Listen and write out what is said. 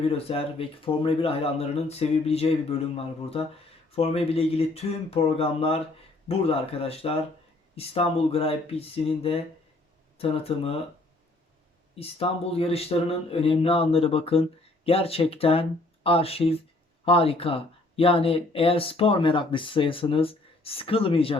1 özel ve Formula 1 hayranlarının sevebileceği bir bölüm var burada. Formula 1 ile ilgili tüm programlar burada arkadaşlar. İstanbul Grand Prix'sinin de tanıtımı, İstanbul yarışlarının önemli anları bakın. Gerçekten arşiv harika. Yani eğer spor meraklısıysanız sıkılmayacak.